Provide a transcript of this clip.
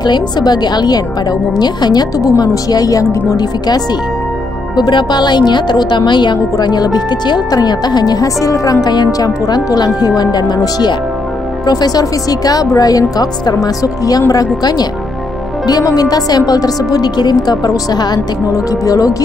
Klaim sebagai alien pada umumnya hanya tubuh manusia yang dimodifikasi. Beberapa lainnya, terutama yang ukurannya lebih kecil, ternyata hanya hasil rangkaian campuran tulang hewan dan manusia. Profesor fisika Brian Cox termasuk yang meragukannya. Dia meminta sampel tersebut dikirim ke perusahaan teknologi biologi.